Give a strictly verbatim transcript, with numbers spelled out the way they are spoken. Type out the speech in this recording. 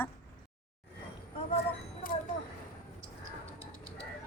വാ, വാ, വാ, ഇവിടെ വാ, ഇവിടെ വാ.